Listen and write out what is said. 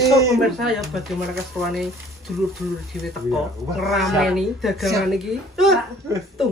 So pemirsa ya, bagaimana keseruane dulur-dulur dhewe teko ngrameni dagangan iki.